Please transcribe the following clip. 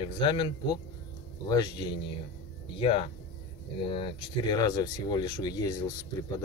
Экзамен по вождению. Я 4 раза всего лишь ездил с преподавателем.